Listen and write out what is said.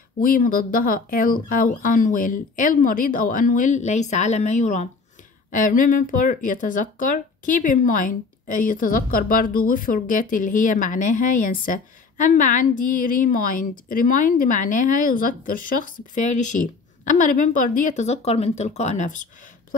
ومضادها ill أو unwell. Ill مريض أو unwell ليس على ما يرام. Remember يتذكر. Keep in mind يتذكر برضو، و forget اللي هي معناها ينسى. أما عندي remind، remind معناها يذكر شخص بفعل شيء، أما remember دي يتذكر من تلقاء نفسه.